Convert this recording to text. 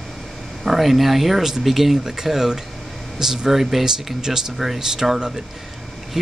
Alright, now here is the beginning of the code. This is very basic and just the very start of it.